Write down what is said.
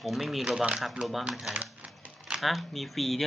ผมไม่มี Robux ครับ Robux มาใช้ ฮะ มีฟรีด้วย